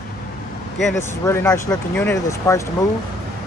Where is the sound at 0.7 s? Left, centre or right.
Centre.